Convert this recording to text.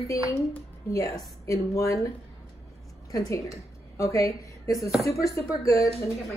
Everything, yes, in one container. Okay, this is super, super good. Let me get my